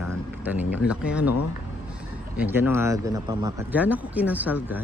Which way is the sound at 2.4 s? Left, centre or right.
Centre.